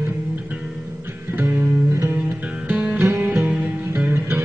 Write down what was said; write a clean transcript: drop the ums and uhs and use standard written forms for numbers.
(no speech)